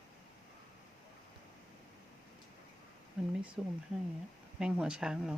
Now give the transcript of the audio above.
มันไม่ซูมให้อะแมงหัวช้างเหรอ?